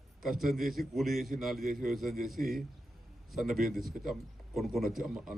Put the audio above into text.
కష్టం చేసి కూలీ చేసి నాలుగు చేసి వ్యవసాయం చేసి సన్న బియ్యం తీసుకొచ్చి కొనుక్కొని వచ్చి.